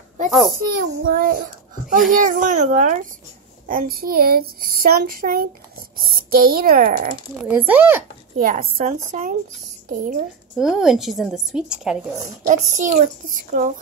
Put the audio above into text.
Let's see what. Oh, here's one of ours. And she is Sunshine Skater. Is it? Yeah, Sunshine Skater. Ooh, and she's in the sweet category. Let's see what this girl